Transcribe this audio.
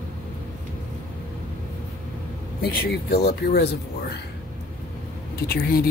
Make sure you fill up your reservoir. Get your handy